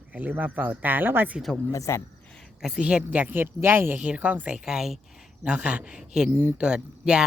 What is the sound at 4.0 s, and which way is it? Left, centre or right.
Speech, right.